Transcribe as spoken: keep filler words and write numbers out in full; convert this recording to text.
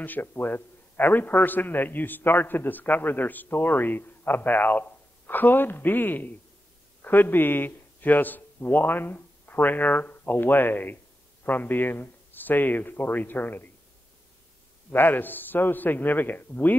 With, every person that you start to discover their story about could be, could be just one prayer away from being saved for eternity. That is so significant. We